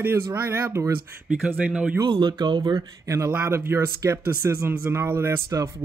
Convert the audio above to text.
Is right afterwards, because they know you'll look over and a lot of your skepticisms and all of that stuff.